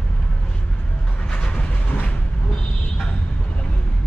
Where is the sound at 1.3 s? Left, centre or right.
Left.